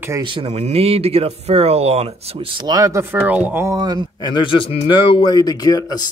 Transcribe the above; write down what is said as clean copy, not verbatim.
And we need to get a ferrule on it. So we slide the ferrule on, and there's just no way to get a